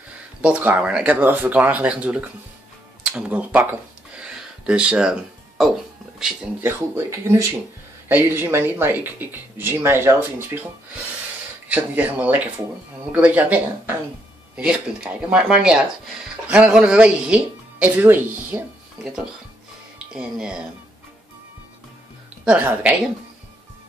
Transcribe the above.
Badkamer. Ik heb hem even klaargelegd natuurlijk. Dat moet ik nog pakken. Dus, oh, ik zit er niet echt goed. Ik kan het nu zien. Ja, jullie zien mij niet, maar ik zie mijzelf in de spiegel. Ik zat niet echt helemaal lekker voor. Dan moet ik een beetje aan wennen, aan het richtpunt kijken. Maar maakt niet uit. We gaan er gewoon even wegen. Even wegen. Ja toch? En nou, dan gaan we even kijken.